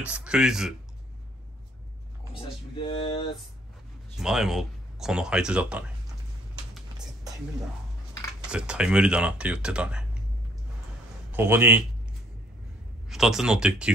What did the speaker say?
クイズ。お久しぶりです。前もこの配置だったね。絶対無理だな。絶対無理だなって言ってたね。ここに2つのデッキ。